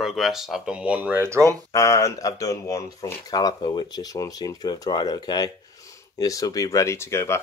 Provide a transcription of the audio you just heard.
Progress, I've done one rear drum and I've done one front caliper, which this one seems to have dried okay. This will be ready to go back.